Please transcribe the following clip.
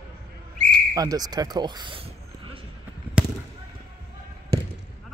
And it's kick off.